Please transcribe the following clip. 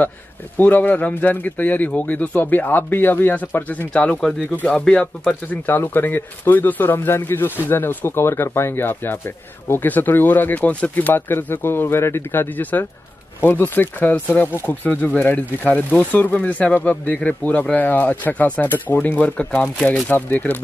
पूरा पूरा रमजान की तैयारी हो गई दोस्तों। अभी आप भी अभी यहाँ से परचेसिंग चालू कर दीजिए, क्योंकि अभी आप परचेसिंग चालू करेंगे तो ही दोस्तों रमजान की जो सीजन है उसको कवर कर पाएंगे आप यहाँ पे। ओके सर, थोड़ी और आगे कॉन्सेप्ट की बात करें सर, कोई और वेरायटी दिखा दीजिए सर। और दोस्तों एक सर आपको खूबसूरत जो वेरायटीज दिखा रहे हैं 200 रुपए में, जैसे यहाँ पे आप देख रहे हैं पूरा पूरा अच्छा खासा यहाँ पे कोडिंग वर्क का काम किया गया, जैसे आप देख रहे हैं।